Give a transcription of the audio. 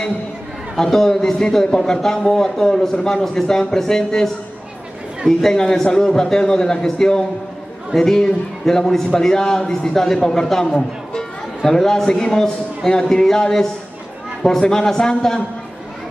A todo el distrito de Paucartambo, a todos los hermanos que están presentes y tengan el saludo fraterno de la gestión edil de la Municipalidad Distrital de Paucartambo. La verdad, seguimos en actividades por Semana Santa.